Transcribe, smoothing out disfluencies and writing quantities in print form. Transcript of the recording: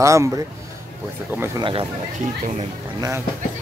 Hambre, pues se come una garnachita, una empanada.